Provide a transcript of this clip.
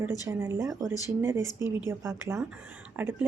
என்னோடய சேனலில் ஒரு சின்ன ரெசிபி வீடியோ பார்க்கலாம். அடுப்பில்.